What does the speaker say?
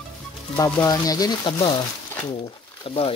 Bubble-nya aja ini tebal. Tuh, tebal.